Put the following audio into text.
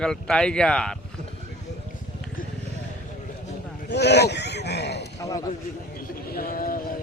Tiger.